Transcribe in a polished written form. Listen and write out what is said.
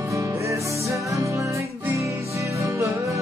It's times like these you learn.